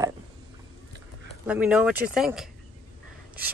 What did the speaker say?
Let me know what you think. Just